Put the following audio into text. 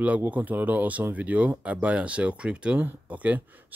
Welcome to another awesome video. I buy and sell crypto. Okay.